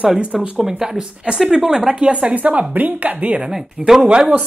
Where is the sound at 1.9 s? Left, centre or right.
Right.